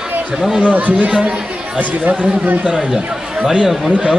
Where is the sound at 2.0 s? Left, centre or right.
Right.